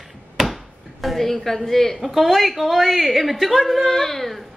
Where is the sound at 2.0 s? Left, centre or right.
Centre.